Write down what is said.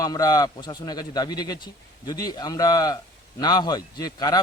আমরা প্রশাসনের কাছে দাবি রেখেছি, যদি আমরা না হয় যে কারা।